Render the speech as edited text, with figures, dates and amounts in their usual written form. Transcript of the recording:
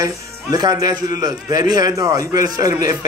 Look how natural it looks. Baby hair and all. You better show them that.